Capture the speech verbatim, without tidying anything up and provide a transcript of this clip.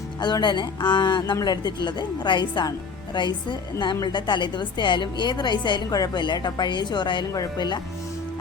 അതുകൊണ്ട് തന്നെ നമ്മൾ എടുത്തിട്ടുള്ളത് റൈസാണ്. റൈസ് നമ്മളുടെ തലേ ദിവസത്തെ ആയാലും ഏത് റൈസായാലും കുഴപ്പമില്ല കേട്ടോ. പഴയ ചോറായാലും കുഴപ്പമില്ല.